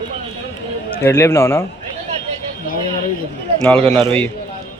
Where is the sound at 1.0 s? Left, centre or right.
Centre.